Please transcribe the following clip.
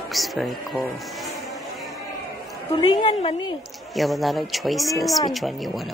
Looks very cool. Tulingan man eh. You have a lot of choices which one you want to.